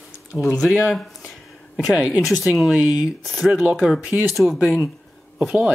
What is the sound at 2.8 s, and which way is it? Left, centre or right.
Speech, right.